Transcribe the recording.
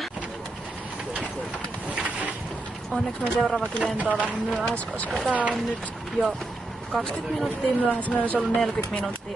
Onneksi meidän seuraavakin lento on vähän myöhässä, koska tää on nyt jo 20 minuuttia myöhässä. Meillä olisi ollut 40 minuuttia.